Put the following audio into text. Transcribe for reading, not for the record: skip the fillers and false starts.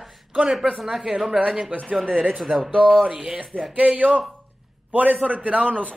con el personaje del Hombre Araña en cuestión de derechos de autor y este y aquello. Por eso retiraron los